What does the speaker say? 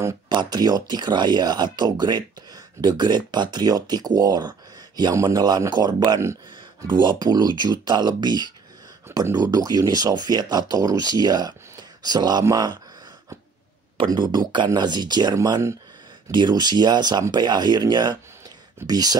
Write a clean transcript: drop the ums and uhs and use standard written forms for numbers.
Patriotik Raya atau The Great Patriotic War yang menelan korban 20 juta lebih penduduk Uni Soviet atau Rusia selama pendudukan Nazi Jerman di Rusia sampai akhirnya bisa.